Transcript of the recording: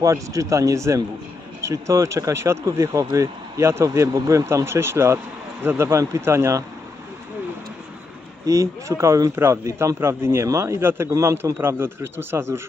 Płacz, zgrzytanie zębów. Czy to czeka świadków Jehowy? Ja to wiem, bo byłem tam 6 lat, zadawałem pytania i szukałem prawdy. Tam prawdy nie ma i dlatego mam tą prawdę od Chrystusa.